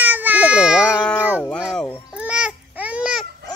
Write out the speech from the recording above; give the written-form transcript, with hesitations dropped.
Wow, wow.